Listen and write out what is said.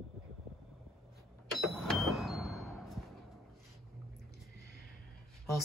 Well,